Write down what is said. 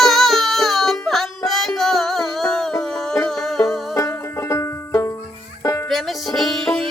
ফান্দে গো, প্রেম।